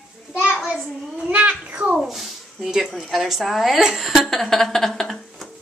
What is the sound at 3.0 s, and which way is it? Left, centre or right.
A woman's voice, centre.